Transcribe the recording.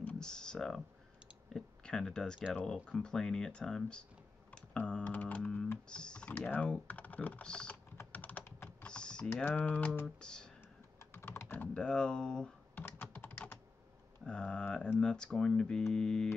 So it kind of does get a little complainy at times. Cout, oops, cout, endl, and that's going to be